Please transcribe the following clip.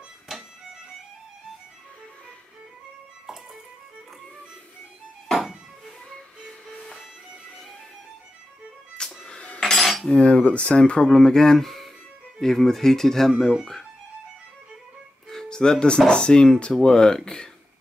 Yeah, we've got the same problem again, even with heated hemp milk. So that doesn't seem to work.